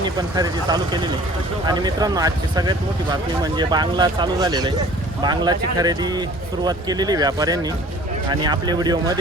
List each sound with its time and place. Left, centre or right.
0.0 s speech: centre